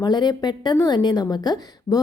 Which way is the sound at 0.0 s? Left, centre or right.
Left.